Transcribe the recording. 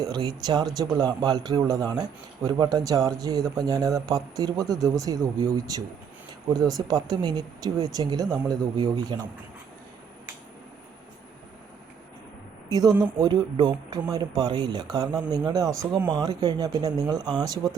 Rechargeable battery ഉള്ളതാണ്. ഒരു വട്ടം ചാർജ് ചെയ്തപ്പോൾ ഞാനത് 10-20 ദിവസം ഇത് ഉപയോഗിച്ചു. ഒരു ദിവസം 10 മിനിറ്റ് വെച്ചെങ്കിലും നമ്മളിത് ഉപയോഗിക്കണം. ഇതൊന്നും ഒരു ഡോക്ടർമാരും പറയില്ല. കാരണം നിങ്ങളുടെ അസുഖം മാറിക്കഴിഞ്ഞാൽ പിന്നെ നിങ്ങൾ ആശുപത്രി.